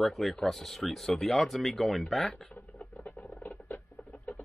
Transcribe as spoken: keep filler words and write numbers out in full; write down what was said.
Directly across the street. So the odds of me going back